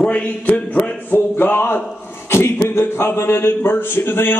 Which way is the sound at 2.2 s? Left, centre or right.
Left.